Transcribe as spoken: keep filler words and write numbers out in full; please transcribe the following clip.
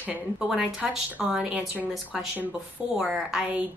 But when I touched on answering this question before, I